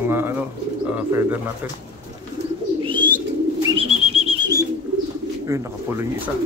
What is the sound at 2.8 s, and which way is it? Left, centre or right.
Bird, centre.